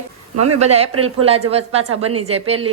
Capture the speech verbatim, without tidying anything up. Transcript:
Mummy, બધા April fool આજે બસ પાછા બની જાય. પહેલી.